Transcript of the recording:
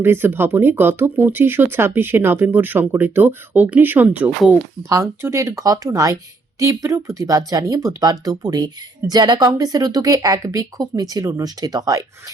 কংগ্রেস ভবনে গত 25 ও 26শে নভেম্বর সংঘটিত অগ্নিসংযোগ ও ভাঙচুরের ঘটনায় তীব্র প্রতিবাদ জানিয়ে বুধবার দুপুরে জেলা কংগ্রেসের উদ্যোগে এক বিক্ষোভ মিছিল অনুষ্ঠিত হয়।